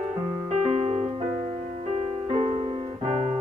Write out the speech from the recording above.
(no speech)